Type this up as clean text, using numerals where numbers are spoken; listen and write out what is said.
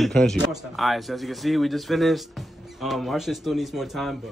Crunchy. All right, so as you can see, we just finished. Our shit still needs more time, but.